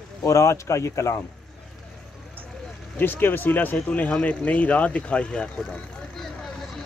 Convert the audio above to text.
और आज का ये कलाम जिसके वसीला से तूने हमें एक नई राह दिखाई है खुदा।